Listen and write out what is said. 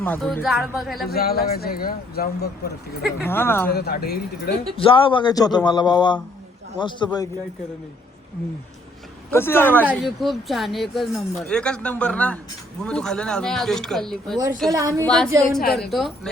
तो जाळ बघायला भेटलाच जाळ बघायचंय का? जाऊन बघ परत तिकडे. हा ना. थाट येईल तिकडे. जाळ बघायचं होतं मला बाबा, मस्त पैकी. काय खरं नाही. कशी आहे भाजी? भाजी खूप छान, एकच नंबर. एकच नंबर ना? भूमी, तू खाल्ले नाही अजून? नाही अजून टेस्ट कर. खाल्ली पण. वर्षाला आम्ही इथे जेवण वास लय छान. करतो.